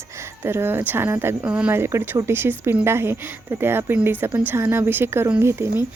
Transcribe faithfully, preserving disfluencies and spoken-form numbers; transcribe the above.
तर छान आता माझ्याकडे छोटीशीच पिंड आहे, तर त्या पिंडीचा पण छान अभिषेक करून घेते मी.